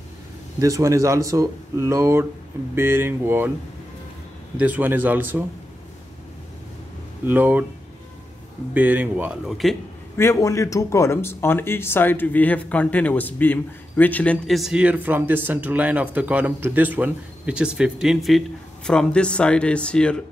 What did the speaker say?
This one is also load bearing wall. This one is also load bearing wall. Okay, we have only two columns. On each side we have continuous beam, which length is here from this center line of the column to this one, which is 15 feet. From this side is here.